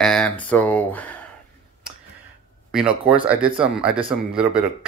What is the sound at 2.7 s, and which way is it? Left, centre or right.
Speech, centre.